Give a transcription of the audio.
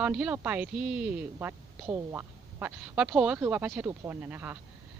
ตอนที่เราไปที่วัดโพอะวัดโพก็คือวัดพระเชตุพนนะคะ